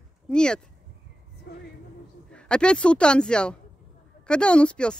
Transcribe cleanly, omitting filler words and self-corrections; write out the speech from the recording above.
Нет. Опять Султан взял. Когда он успел?